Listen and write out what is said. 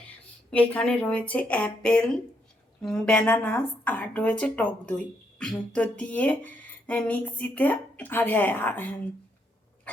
এখানে রয়েছে Apple, bananas আর রয়েছে টক দই। তো দিয়ে মিক্সিতে, আর হ্যাঁ।